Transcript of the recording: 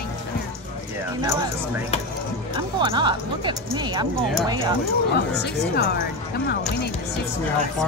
Yeah, that was a spanking. I'm going up. Look at me. I'm going way up. Ooh, 6 card. Come on, we need the 6 card.